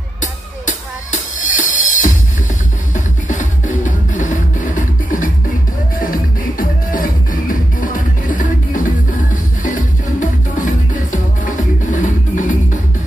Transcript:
(no speech)